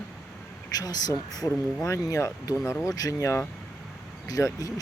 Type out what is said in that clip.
Часом формування до народження для інших.